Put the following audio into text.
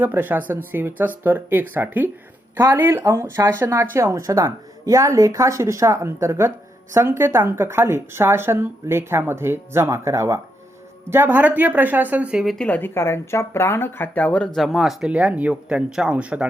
प्रशासन सेवेचा स्तर 1 साठी खालील शासनाचे अंशदान या लेखाशीर्षाअंतर्गत संकेतांक खाली शासन लेख्यामध्ये जमा करावा. ज्या भारतीय प्रशासन सेवेतील अधिकाऱ्यांच्या प्राण खात्यावर जमा असलेल्या नियुक्त्यांच्या अंशदान.